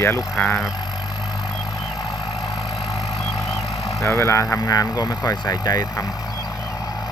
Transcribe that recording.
ยลูกค้าครับ แล้วเวลาทำงานก็ไม่ค่อยใส่ใจทำ